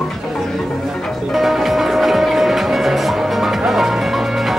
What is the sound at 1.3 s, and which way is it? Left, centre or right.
Music, centre.